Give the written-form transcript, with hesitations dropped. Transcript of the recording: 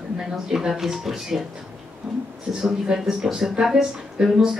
Menos llega a 10%, ¿no? Entonces son diferentes porcentajes, pero vemos que